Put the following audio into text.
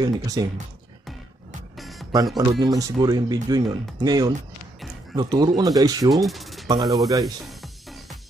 Yun eh, kasi panood nyo man siguro yung video nyo. Ngayon, tuturo ko na guys yung pangalawa guys.